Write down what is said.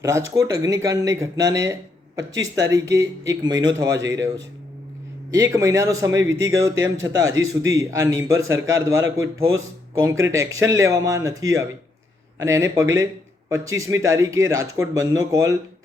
રાજકોટ અગ્નિકાંડની ઘટનાને 25 તારીખે એક મહિનો થવા જઈ રહ્યો છે. એક મહિનાનો સમય વીતી ગયો તેમ છતાં હજી સુધી આ નિર્ભર સરકાર દ્વારા કોઈ ઠોસ કોન્ક્રીટ એક્શન લેવામાં નથી આવી અને એને પગલે 25મી તારીખે રાજકોટ બંધનો કોલ.